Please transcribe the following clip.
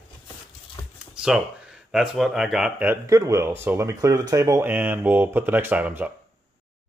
So that's what I got at Goodwill. So let me clear the table and we'll put the next items up.